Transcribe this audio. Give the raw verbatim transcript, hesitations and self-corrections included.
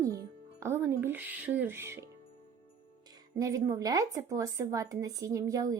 Але вони більш ширші. Не відмовляється поласувати насінням ялини.